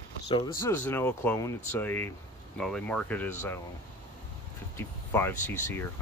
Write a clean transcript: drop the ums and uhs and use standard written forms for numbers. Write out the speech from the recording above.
So this is a Zenoah clone. It's a, well, they mark it as, I don't know, 55cc or